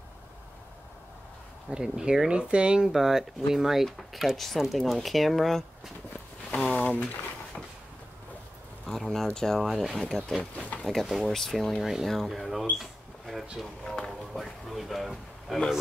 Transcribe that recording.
I didn't hear anything, but we might catch something on camera. I don't know, Joe. I got the worst feeling right now. Yeah, that was, I got chills all like really bad.